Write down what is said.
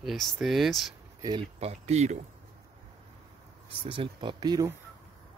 Este es el papiro. Este es el papiro.